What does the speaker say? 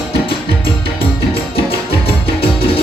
(no speech)